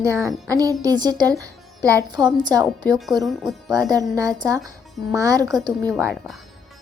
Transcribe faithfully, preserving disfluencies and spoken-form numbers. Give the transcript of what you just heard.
ज्ञान आणि डिजिटल प्लॅटफॉर्मचा उपयोग करून उत्पादनाचा मार्ग तुम्ही वाढवा.